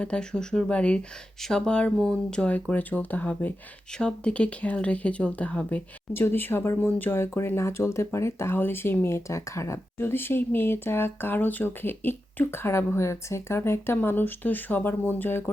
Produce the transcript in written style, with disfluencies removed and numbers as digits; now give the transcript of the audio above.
তার শ্বশুর বাড়ির সবার মন জয় করে চলতে হবে, সব দিকে খেয়াল রেখে চলতে হবে। যদি সবার মন জয় করে না চলতে পারে তাহলে সেই মেয়েটা খারাপ। যদি সেই মেয়েটা কারো চোখে একটু খারাপ হয়েছে, কারণ একটা মানুষ তো সবার মন জয় করে।